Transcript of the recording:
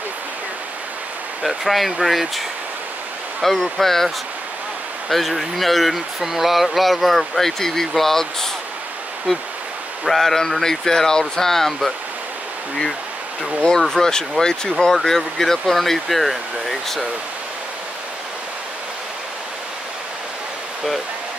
That train bridge overpass, as you noted from a lot of our ATV vlogs, we ride underneath that all the time, but the water's rushing way too hard to ever get up underneath there in today. So, but.